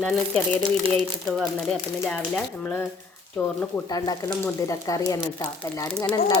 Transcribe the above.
ഞാൻ ചെറിയൊരു വീഡിയോ ആയിട്ടിട്ട് വന്നത്. അപ്പം രാവിലെ നമ്മൾ ചോറിന് കൂട്ടാണ്ടാക്കുന്ന മുതിരക്കറിയാണ് കേട്ടോ. അപ്പം എല്ലാവരും ഇങ്ങനെ.